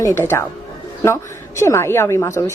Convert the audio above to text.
လည်တတ်ကြဘူးနော်ရှေ့မှာ AR မှာဆိုလို့။